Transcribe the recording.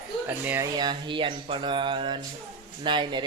અને અહીંયા હિયાન પણ નાઈને.